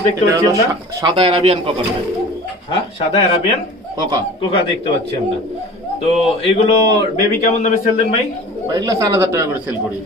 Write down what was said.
দেখতে পাচ্ছি আমরা সাদা অ্যারাবিয়ান কোকা। হ্যাঁ, সাদা অ্যারাবিয়ান কোকা কোকা দেখতে পাচ্ছি আমরা। তো এগুলো বেবি কেমন দামে সেল দেন ভাই? ভাই এগুলো 4000 টাকা করে সেল করি।